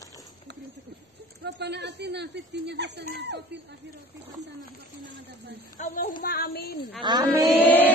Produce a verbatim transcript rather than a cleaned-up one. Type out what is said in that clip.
Rabbana atina fid dunya hasanah wa fil akhirati hasanah wa qina adzabannar. Allahumma amin. Amin.